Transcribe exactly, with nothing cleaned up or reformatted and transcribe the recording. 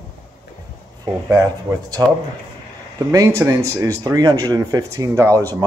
Full bath with tub. The maintenance is three hundred and fifteen dollars a month.